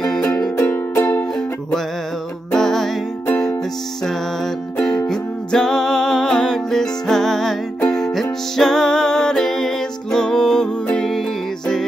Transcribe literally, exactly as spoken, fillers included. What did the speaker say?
Well might the sun in darkness hide and shut his glories.